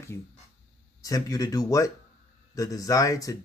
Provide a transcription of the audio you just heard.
You. Tempt you to do what? The desire to